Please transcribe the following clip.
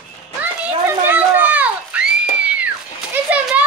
Mommy, it's a Velmo! It's a